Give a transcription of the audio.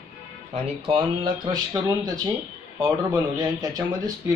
आणि कॉर्नला क्रश करून त्याची पावडर बनवली आणि त्याच्यामध्ये.